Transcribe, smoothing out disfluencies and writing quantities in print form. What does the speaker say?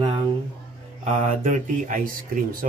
Ng dirty ice cream. So,